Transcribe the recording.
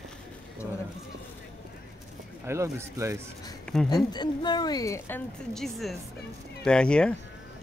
I love this place. And Mary and Jesus. They are here?